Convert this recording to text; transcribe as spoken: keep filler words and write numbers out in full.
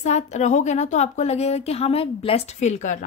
साथ रहोगे ना तो आपको लगेगा कि हाँ मैं ब्लेस्ड फील कर रहा हूँ।